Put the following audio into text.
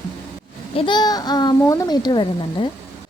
ഇത് 3 മീറ്റർ വരുന്നുണ്ട്.